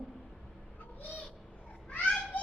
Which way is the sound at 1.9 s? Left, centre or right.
Left.